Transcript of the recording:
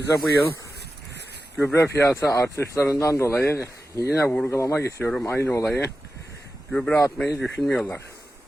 Bize bu yıl gübre fiyatı artışlarından dolayı yine vurgulamak istiyorum aynı olayı. Gübre atmayı düşünmüyorlar.